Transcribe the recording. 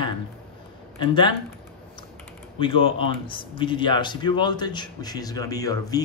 10. And then we go on VDDR CPU voltage, which is gonna be your V